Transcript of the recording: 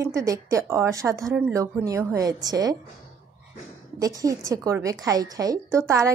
কিন্তু দেখতে অসাধারণ লোভনীয় হয়েছে, দেখে ইচ্ছে করবে খাই খাই। তো তার